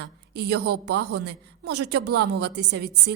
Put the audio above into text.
І його пагони можуть обламуватися від сильного.